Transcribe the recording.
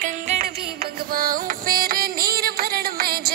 कंगन भी मंगवाऊं फिर नीर भरण मैं।